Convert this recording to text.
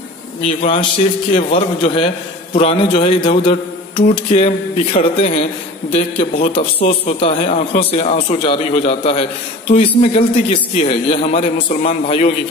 ये कुरान शरीफ के वर्क जो है पुराने जो है इधर उधर टूट के बिखरते हैं, देख के बहुत अफसोस होता है, आंखों से आंसू जारी हो जाता है। तो इसमें गलती किसकी है? ये हमारे मुसलमान भाइयों की।